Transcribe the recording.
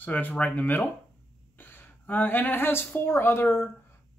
So that's right in the middle. And it has four other